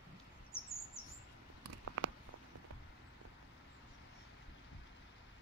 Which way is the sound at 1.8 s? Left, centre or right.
Right.